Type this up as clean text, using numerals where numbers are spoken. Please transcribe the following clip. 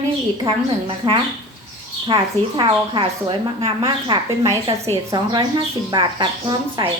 นี่อีกครั้งหนึ่งนะคะ ค่ะสีเทาค่ะสวยมากงามมากค่ะ เป็นไหมเกษตร 250 บาทตัดพร้อมใส่